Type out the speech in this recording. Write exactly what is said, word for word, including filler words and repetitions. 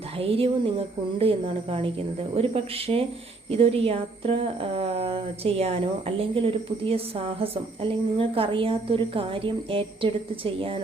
ധൈര്യവും നിങ്ങൾക്കുണ്ട് എന്നാണ് കാണിക്കുന്നത്. ഒരു പക്ഷേ ഇതൊരു യാത്ര ചെയ്യാനോ അല്ലെങ്കിൽ ഒരു പുതിയ സാഹസം, അല്ലെങ്കിൽ നിങ്ങൾക്കറിയാത്തൊരു കാര്യം ഏറ്റെടുത്ത് ചെയ്യാനോ.